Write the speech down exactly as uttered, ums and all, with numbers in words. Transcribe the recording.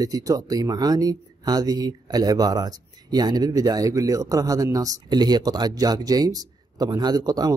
التي تعطي معاني هذه العبارات. يعني بالبداية يقول لي اقرأ هذا النص اللي هي قطعة جاك جيمس. طبعا هذه القطعة.